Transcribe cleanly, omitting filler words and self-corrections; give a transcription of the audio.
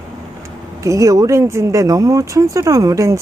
이게 오렌지인데 너무 촌스러운 오렌지.